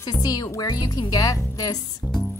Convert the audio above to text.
To see where you can get this.